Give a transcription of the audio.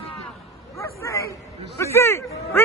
Receipt! Receipt!